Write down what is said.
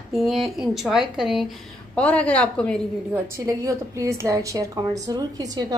पिएँ, इंजॉय करें। और अगर आपको मेरी वीडियो अच्छी लगी हो तो please like, share, comment ज़रूर कीजिएगा।